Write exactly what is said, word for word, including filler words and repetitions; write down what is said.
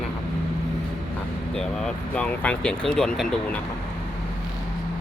นะครับ ครับ เดี๋ยวเราลองฟังเสียงเครื่องยนต์กันดูนะครับ